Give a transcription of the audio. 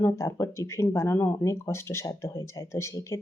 তারপর টিফিন বানানো অনেক কষ্টসাধ্য হয়ে যায়। তো সেই ক্ষেত্রে।